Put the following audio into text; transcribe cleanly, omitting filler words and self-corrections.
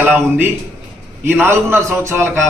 ఎలా ఉంది, ఈ 4.5 సంవత్సరాల కాలం.